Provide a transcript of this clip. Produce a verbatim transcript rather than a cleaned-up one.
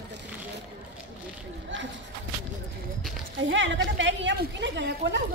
અહીંયા એ લોકો તો બેગ અહીંયા મૂકીને ગયા. કોના?